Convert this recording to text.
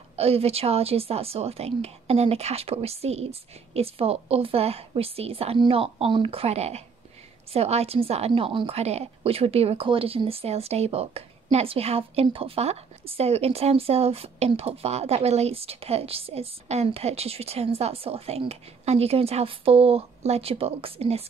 Overcharges, that sort of thing. And then the Cashbook receipts is for other receipts that are not on credit. So items that are not on credit, which would be recorded in the sales daybook. Next we have input VAT. So in terms of input VAT, that relates to purchases and purchase returns, that sort of thing. And you're going to have four ledger books in this.